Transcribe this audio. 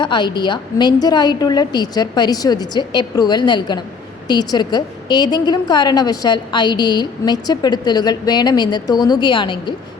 Idea മെന്ററായിട്ടുള്ള teacher പരിശോധിച്ച് എപ്രൂവൽ നൽകണം. ടീച്ചർക്ക് ഏതെങ്കിലും കാരണവശാൽ ഐഡിയയിൽ മെച്ചപ്പെടുത്തലുകൾ വേണമെന്ന് തോന്നുകയാണെങ്കിൽ.